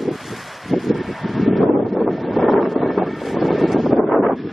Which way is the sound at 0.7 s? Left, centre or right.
Centre.